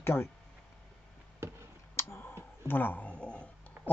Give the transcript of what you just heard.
Carré. Voilà.